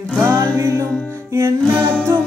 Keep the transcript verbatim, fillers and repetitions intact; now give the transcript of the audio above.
தாழ்விலும் என்.